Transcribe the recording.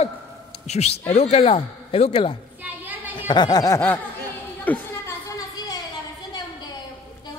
Edúquela, edúquela. Que ayer venía y yo puse una canción así de la versión de